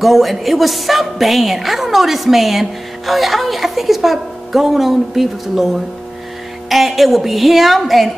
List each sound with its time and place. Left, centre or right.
0.0 s a woman's voice: centre